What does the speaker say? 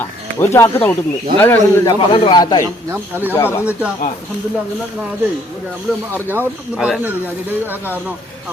ഒരു ചാക്ക് തവിട്ടുന്നു. എന്നാലും അൽഹംദുലില്ലാ, അപ്പൊ അതാണ് റാഹത്തായി. ഞാൻ പറഞ്ഞ വെച്ചാ അൽഹംദുലില്ലാ, അങ്ങനെ അതേ നമ്മള് ഞാൻ പറഞ്ഞത് ഞാൻ ഇതിന്റെ കാരണം.